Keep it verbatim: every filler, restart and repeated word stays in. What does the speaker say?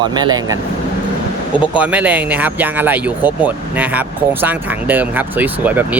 แม่แรงกัน อุปกรณ์แม่แรงนะครับยางอะไหล่อยู่ครบหมดนะครับ โครงสร้างถังเดิมครับ สวยๆแบบนี้